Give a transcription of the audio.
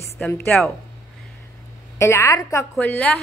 استمتعوا. العركة كلها.